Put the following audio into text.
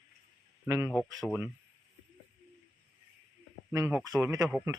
160 160มีแต่หก